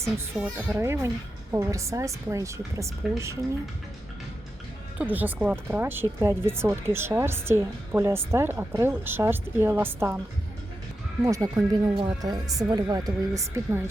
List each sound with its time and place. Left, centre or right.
0.5 s speech: centre
4.9 s speech: centre
11.2 s speech: centre